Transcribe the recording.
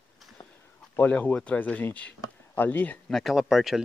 Olha a rua atrás da gente. Ali, naquela parte ali.